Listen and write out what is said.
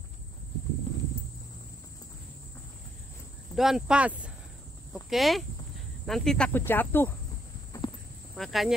Don't pass. Oke? Nanti takut jatuh. Makanya.